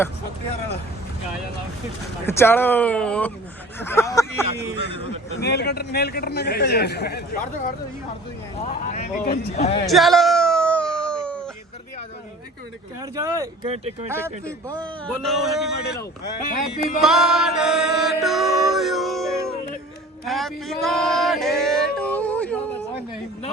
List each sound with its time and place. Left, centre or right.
2.2 s speech: centre
5.4 s speech: left
9.8 s a sound: centre
13.0 s speech: centre
14.1 s speech: centre
17.0 s music: centre
20.2 s speech: centre
21.9 s a sound: centre